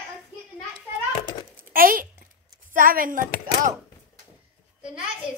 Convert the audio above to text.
Let's get the net set up. 8, 7, let's go. The net is